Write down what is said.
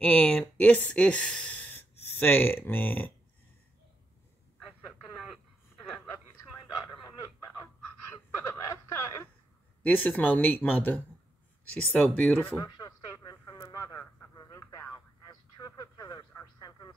And it's sad, man. I said goodnight and I love you to my daughter, Monique Bell, for the last time. This is Monique mother. She's so beautiful. An emotional statement from the mother of Monique Bell as two of her killers are sentenced.